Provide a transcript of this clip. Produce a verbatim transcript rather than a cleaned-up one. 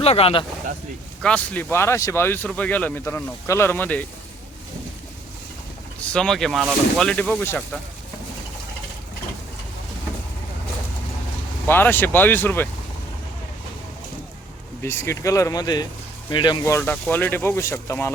कुठला कांदा? कासली. कासली. बाराशे बावीस रुपये गेलं मित्रांनो. कलरमध्ये चमक आहे मालाला, क्वालिटी बघू शकता. बाराशे बावीस रुपये. बिस्किट कलरमध्ये मीडियम गोल्डा, क्वालिटी बघू शकता माल.